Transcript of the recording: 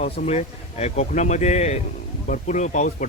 पावसामुळे कोकणामध्ये भरपूर पाऊस पडतो.